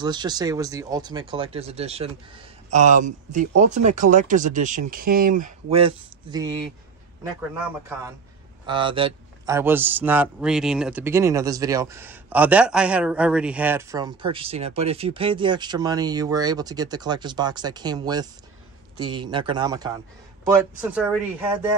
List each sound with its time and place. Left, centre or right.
0.0 s a man's voice: centre
8.6 s a man's voice: centre